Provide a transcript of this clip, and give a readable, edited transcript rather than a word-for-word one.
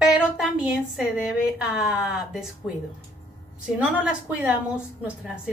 Pero también se debe a descuido. Si no nos las cuidamos, nuestras